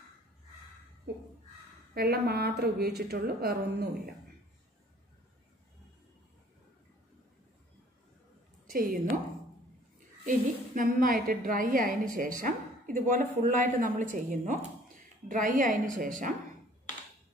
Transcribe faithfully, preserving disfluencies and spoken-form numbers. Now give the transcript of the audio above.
വെള്ളം മാത്രമേ ഉപയോഗിച്ചിട്ടുള്ളൂ, വേറൊന്നുമില്ല. ചെയ്യുന്നു. ഇനി നന്നായിട്ട് ഡ്രൈ ആയതിന് ശേഷം ഇതുപോലെ ഫുള്ളായിട്ട് നമ്മൾ ചെയ്യുന്നു. ഡ്രൈ ആയതിന് ശേഷം.